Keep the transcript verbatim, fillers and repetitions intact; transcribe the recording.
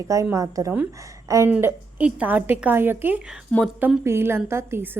తాటికాయ మాత్రం. అండ్ ఈ తాటికాయకి మొత్తం పీల్ అంతా తీసి.